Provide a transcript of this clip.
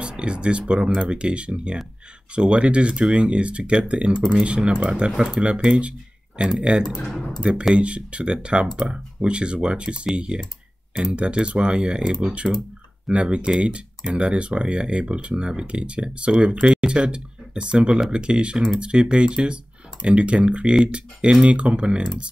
is this bottom navigation here. So what it is doing is to get the information about that particular page and add the page to the tab bar, which is what you see here. And that is why you are able to navigate, and that is why you are able to navigate here. So we have created a simple application with three pages, and you can create any components.